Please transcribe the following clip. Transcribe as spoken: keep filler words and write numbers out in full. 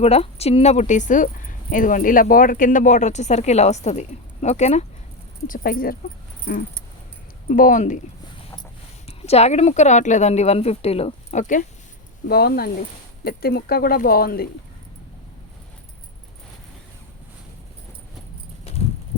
కూడా చిన్న బుటీస్. ఇదిగోండి, ఇలా బార్డర్, కింద బార్డర్ వచ్చేసరికి ఇలా వస్తుంది. ఓకేనా? కొంచెం పైకి జరుపు. ఉమ్. బాగుంది. జాకెట్ ముక్క రావట్లేదండి వన్ ఫిఫ్టీలో. ఓకే, బాగుందండి. ప్రతి ముక్క కూడా బాగుంది.